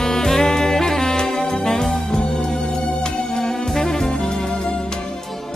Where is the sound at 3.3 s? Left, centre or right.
Centre.